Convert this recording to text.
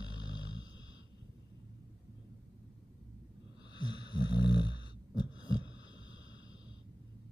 (no speech)